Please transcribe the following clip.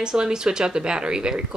So let me switch out the battery very quick.